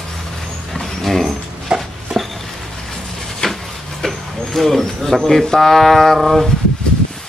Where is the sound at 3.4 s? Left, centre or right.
Centre.